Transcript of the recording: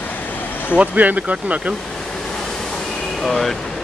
So what's behind the curtain, Akhil?